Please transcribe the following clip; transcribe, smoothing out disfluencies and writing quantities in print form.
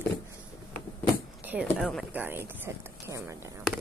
Two. Oh my god, I need to set the camera down.